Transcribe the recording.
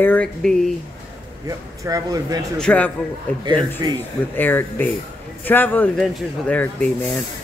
Eric B. Yep, Travel Adventures. Travel Adventures with Eric B. Travel Adventures with Eric B, man.